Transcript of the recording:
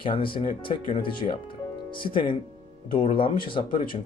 Kendisini tek yönetici yaptı. Sitenin doğrulanmış hesaplar için.